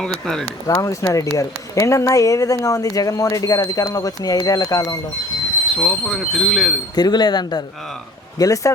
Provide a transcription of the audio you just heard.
రామకృష్ణారెడ్డి. రామకృష్ణారెడ్డి గారు. ఏంటన్నా, ఏ విధంగా ఉంది జగన్మోహన్ రెడ్డి గారు అధికారంలోకి వచ్చిన ఈ 5 ఏళ్ల కాలంలో? సూపర్గా, తిరుగులేదు. తిరుగులేదంటారు. గెలుస్తాడు.